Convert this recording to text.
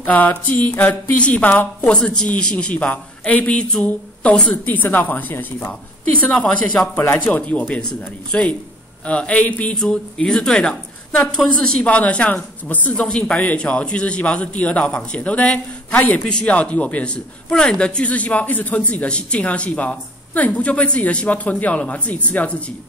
记忆B 细胞或是记忆性细胞，A、B 株都是第三道防线的细胞。第三道防线细胞本来就有敌我辨识能力，所以A、B 株已经是对的。那吞噬细胞呢？像什么嗜中性白血球、巨噬细胞是第二道防线，对不对？它也必须要敌我辨识，不然你的巨噬细胞一直吞自己的健康细胞，那你不就被自己的细胞吞掉了吗？自己吃掉自己。